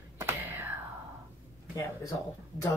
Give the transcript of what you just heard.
Yeah. Yeah, it's all dug.